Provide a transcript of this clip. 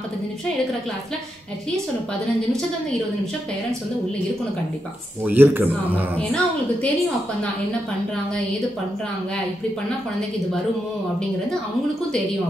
45 நிமிஷம் எடுக்கிற கிளாஸ்ல அட்லீஸ்ட் ஒரு 15 நிமிஷத்துல இருந்து 20 நிமிஷம் பேரண்ட்ஸ் வந்து உள்ள இருக்கணும் கண்டிப்பா. ஓ, இருக்கணும். ஆமா, ஏன்னா அவங்களுக்கு தெரியும் அப்பதான் என்ன பண்றாங்க, ஏது பண்றாங்க, இப்படி பண்ணா குழந்தைக்கு இது வருமோ அப்படிங்கிறது அவங்களுக்கும் தெரியும்.